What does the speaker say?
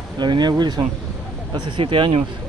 La avenida Wilson, hace 7 años.